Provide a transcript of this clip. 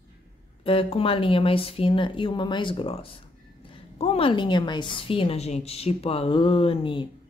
Com uma linha mais fina e uma mais grossa. Com uma linha mais fina, gente, tipo a Anne.